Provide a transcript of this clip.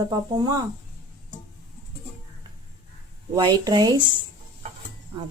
பார்ப்போமா? White rice.